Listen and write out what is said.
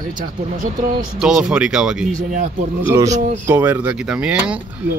Hechas por nosotros. Todo fabricado aquí. Diseñadas por nosotros. Los covers de aquí también.